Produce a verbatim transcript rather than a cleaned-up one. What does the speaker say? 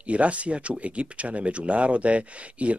I rasijat ću Egipćane među narode i